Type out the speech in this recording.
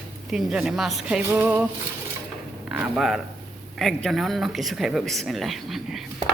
তিনজনে মাছ খাইব, আবার একজনে অন্য কিছু খাইব। বিসমিল্লাহ।